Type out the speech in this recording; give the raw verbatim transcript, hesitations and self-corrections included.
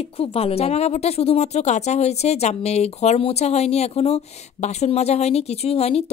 খুব ভালো লাগে। জামা কাপড়টা শুধুমাত্র কাঁচা হয়েছে, ঘর মোছা হয়নি এখনও, বাসন মাজা হয়নি, কিছুই হয়নি।